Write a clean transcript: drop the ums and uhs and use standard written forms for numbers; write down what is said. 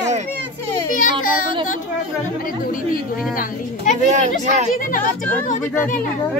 সাজিয়ে দে না বাচ্চাগুলোকে, ওদিকটা দে না।